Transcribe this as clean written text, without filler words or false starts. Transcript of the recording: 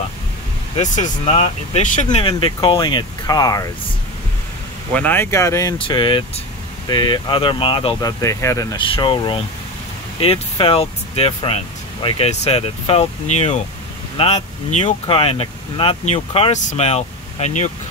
This is not, they shouldn't even be calling it cars. When I got into it, the other model that they had in the showroom, it felt different. Like I said, it felt new. Not new kind of, not new car smell, a new